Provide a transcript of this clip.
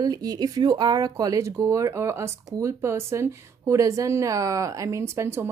If you are a college goer or a school person who doesn't spend so